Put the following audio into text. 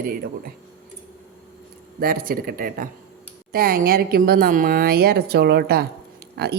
അരിയുടെ കൂടെ ഇത് അരച്ചെടുക്കട്ടെ കേട്ടോ. തേങ്ങ അരയ്ക്കുമ്പോൾ നന്നായി അരച്ചോളൂ കേട്ടോ.